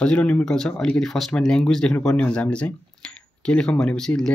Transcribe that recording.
सजिलो न्युमेरिकल छ। अलिकति फर्स्टमा ल्याङ्ग्वेज लेख्नुपर्ने हुन्छ। हामीले चाहिँ के लेखौँ भनेपछि।